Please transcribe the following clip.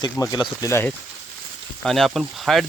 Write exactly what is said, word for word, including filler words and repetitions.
मकीला सुटलेले आहेत आणि आपण हाईट.